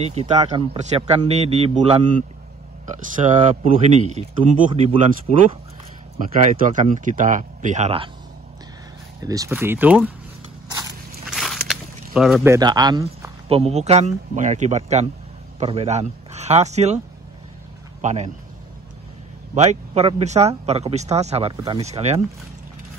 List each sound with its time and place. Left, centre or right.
0.0 s speech: right
9.2 s speech: centre
11.2 s a sound: centre
12.5 s speech: centre
18.0 s speech: right
19.5 s speech: right